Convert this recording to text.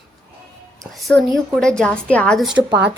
So ನೀವು ಕೂಡ ಜಾಸ್ತಿ ಆದಷ್ಟು ಪಾತ್ರೆ.